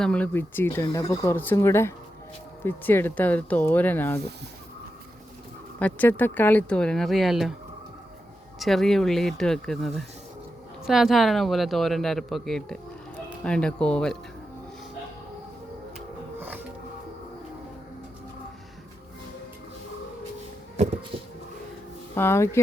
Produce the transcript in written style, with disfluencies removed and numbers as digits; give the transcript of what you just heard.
നമ്മൾ പിച്ചിയിട്ടുണ്ട്. അപ്പോൾ കുറച്ചും കൂടെ പിച്ചിയെടുത്താൽ ഒരു തോരനാകും. പച്ചത്തക്കാളി തോരൻ അറിയാമല്ലോ, ചെറിയ ഉള്ളിയിട്ട് വെക്കുന്നത്. സാധാരണ പോലെ തോരന്റെ അരപ്പൊക്കെ ഇട്ട് അതിന്റെ കോവൽ. പാവയ്ക്ക.